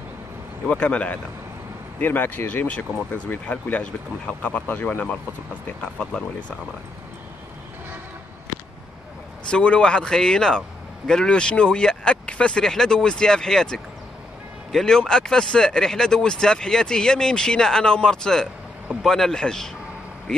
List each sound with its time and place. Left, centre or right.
0.7 s speech: centre
5.7 s speech: centre
9.5 s speech: centre